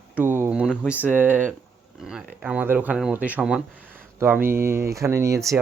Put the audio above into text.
একটু মনে হয়েছে আমাদের ওখানের মতোই সমান। তো আমি এখানে নিয়েছি।